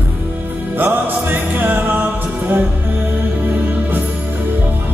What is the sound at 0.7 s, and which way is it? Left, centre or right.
Music, right.